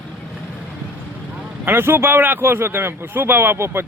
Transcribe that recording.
અને શું ભાવ રાખો છો તમે? શું ભાવ આપો?